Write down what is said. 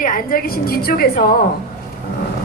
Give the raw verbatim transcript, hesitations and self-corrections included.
앉아 계신 뒤쪽에서.